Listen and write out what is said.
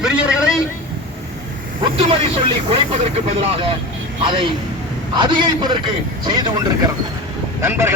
பிரியர்களை புத்திமதி சொல்லி குறைப்பதற்கு பதிலாக அதை அதிகரிப்பதற்கு செய்து கொண்டிருக்கிறது. நண்பர்கள்.